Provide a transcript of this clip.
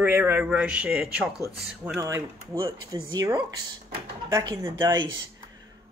Ferrero Rocher chocolates when I worked for Xerox back in the days.